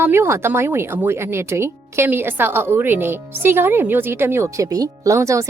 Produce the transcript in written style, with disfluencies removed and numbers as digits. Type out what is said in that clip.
မြို့ဟာသမိုင်းဝင်အမွေအနှစ်တွေခေမီအဆောက်အအုံတွေနဲ့စည်ကားတဲ့မြို့ကြီးတစ်မြို့ဖြစ်ပြီးလုံခြုံ။